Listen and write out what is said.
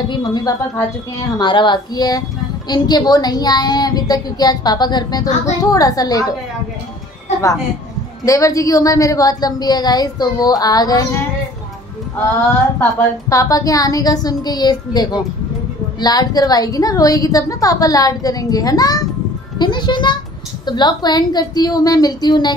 अभी mummy papa खा चुके हैं, हमारा बाकी है, इनके वो नहीं आए हैं अभी तक क्योंकि आज पापा घर पे हैं तो उनको थोड़ा सा लेट हो। वाह, देवर जी की उम्र मेरे बहुत लंबी है गाइस, तो वो आ गए हैं। और पापा के आने का सुन के ये देखो लाड करवाएगी ना, रोएगी तब ना पापा लाड करेंगे, है ना, है ना सोना। तो ब्लॉग को एंड करती हूँ मैं, मिलती हूँ नेक्स्ट।